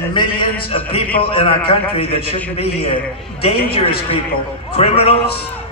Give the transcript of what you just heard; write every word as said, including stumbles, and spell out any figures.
Millions of people in our country that shouldn't be here. Dangerous people, criminals.